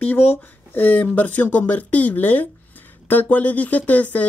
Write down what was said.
En versión convertible. Tal cual les dije, este es